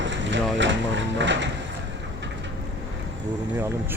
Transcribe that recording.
Bina yanlarında durmayalım.